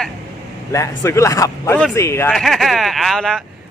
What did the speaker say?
และสวนกุหลาบ114ครับ เอาละ